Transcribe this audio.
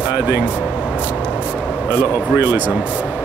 Adding a lot of realism.